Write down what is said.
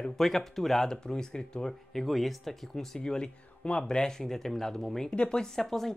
Foi capturada por um escritor egoísta que conseguiu ali uma brecha em determinado momento e depois de se aposentar.